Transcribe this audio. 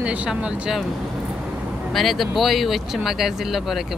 Shamol jam. Mana yerda boyvachcha magazinlar bor ekan.